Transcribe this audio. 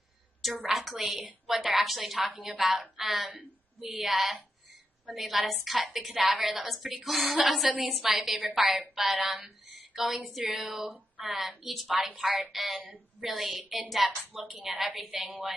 directly what they're actually talking about. When they let us cut the cadaver, that was pretty cool. That was at least my favorite part. But going through each body part and really in-depth looking at everything.